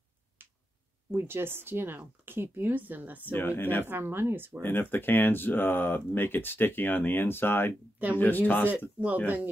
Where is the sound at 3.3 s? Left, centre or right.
Left.